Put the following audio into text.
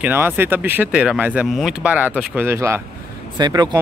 Que não aceita bicheteira, mas é muito barato as coisas lá. Sempre eu compro.